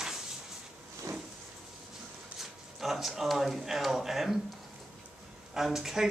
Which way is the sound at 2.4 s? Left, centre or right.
Centre.